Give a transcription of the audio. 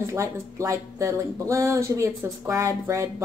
Just like the link below. It should be a subscribe red